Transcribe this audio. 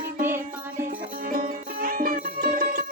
দিতে পারে।